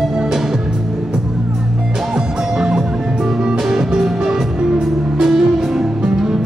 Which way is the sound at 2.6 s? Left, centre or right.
Centre.